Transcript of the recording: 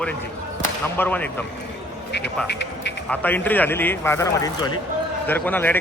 यांची number one एकदम. हे पहा, आता एंट्री झालेली आहे बाजारामध्ये यांचीवाली. जर कोणाला या.